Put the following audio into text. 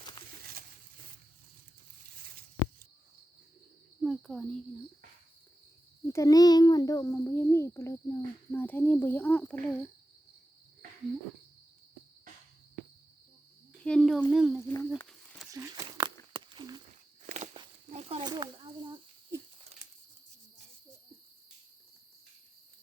เมื่อก่อนนี่พี่น้อง มีแต่แนงมันโดมันบ่ยังมีปะเลยพี่น้องมาท่านี้บ่ยังอ้อปะเลย เห็นดวงหนึ่งนะพี่น้องเอ้ย ได้ก็ละดวงก็เอาพี่น้อง